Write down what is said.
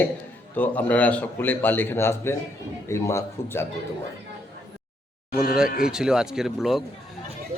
তো আপনারা সকলে পারলে এখানে আসবেন, এই মা খুব জাগ্রত মা। বন্ধুরা, এই ছিল আজকের ব্লগ।